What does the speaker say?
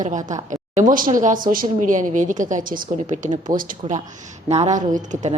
తర్వాత ఎమోషనల్గా సోషల్ మీడియాని వేదికగా చేసుకుని పెట్టిన పోస్ట్ కూడా నారా రోహిత్కి తన